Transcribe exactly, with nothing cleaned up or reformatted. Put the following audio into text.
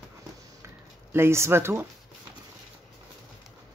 ليثبتوا.